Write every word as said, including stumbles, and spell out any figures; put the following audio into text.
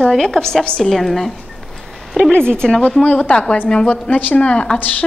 Человека вся Вселенная. Приблизительно, вот мы вот так возьмем, вот начиная от шеи.